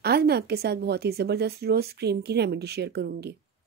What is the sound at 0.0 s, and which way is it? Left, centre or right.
Speech, right.